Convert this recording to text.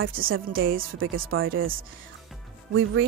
5 to 7 days for bigger spiders. We really